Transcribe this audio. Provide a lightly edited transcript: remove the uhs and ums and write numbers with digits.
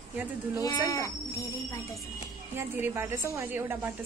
यहाँ त धुलो उठ्छ नि त। धेरै बाटो छ। यहाँ धेरै बाटो छ, उहाँ चाहिँ एउटा बाटो।